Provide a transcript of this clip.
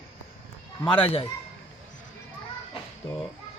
মারা যায়। তো।